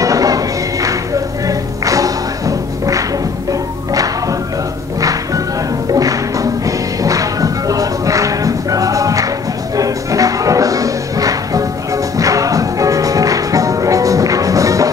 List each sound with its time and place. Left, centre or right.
0.0 s music: right
5.9 s music: right